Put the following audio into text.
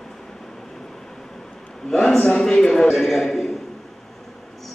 Learn something about గారికి.